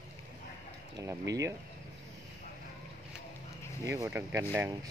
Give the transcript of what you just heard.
Đây là mía. Mía của Trân Canh đang.